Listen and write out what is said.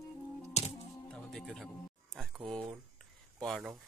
তারপর দেখতে থাকুন। এখন পড়ানো।